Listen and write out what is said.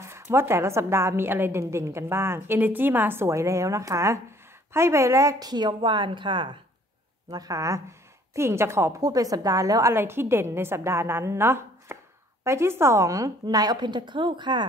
ว่าแต่ละสัปดาห์มีอะไรเด่นๆกันบ้าง Energy มาสวยแล้วนะคะไพ่ใบแรก Three of Wands ค่ะ นะคะพี่หญิงจะขอพูดเป็นสัปดาห์แล้วอะไรที่เด่นในสัปดาห์นั้นเนาะ ใบที่2 Nine of Pentacles ค่ะ